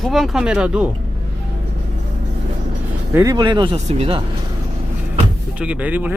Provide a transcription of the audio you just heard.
후방 카메라도 매립을 해 놓으셨습니다. 이쪽에 매립을 해.